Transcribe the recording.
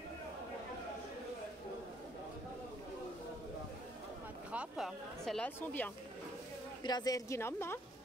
Grappe, celles-là, elles sont bien. Biraz ergin ama.